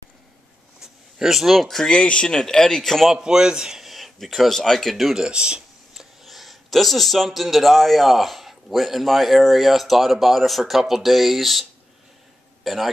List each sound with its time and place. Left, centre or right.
0.7 s speech: centre
2.0 s speech: centre
3.1 s speech: centre
5.1 s speech: centre
5.9 s speech: centre
12.6 s a man's voice: centre